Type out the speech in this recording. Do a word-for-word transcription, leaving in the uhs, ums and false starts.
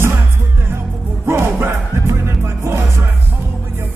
Tracks with the help of a roll rap and printed like four tracks all over your.